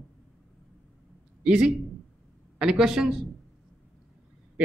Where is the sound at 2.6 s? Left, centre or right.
Centre.